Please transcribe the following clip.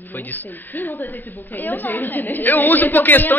Foi disso. Quem usa Facebook ainda, Eu não, gente? Eu uso por questão.